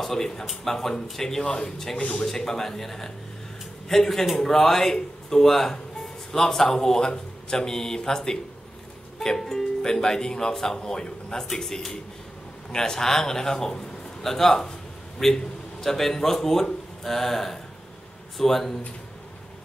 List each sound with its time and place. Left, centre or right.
0.0 s a man's voice: centre
1.4 s speech: left
2.2 s a man's voice: centre